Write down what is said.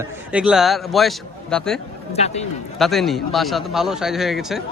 এগুলার বয়স দাঁতে? দাঁতেই নেই। দাঁতে নি, বাসা তো ভালো সাইজ হয়ে গেছে।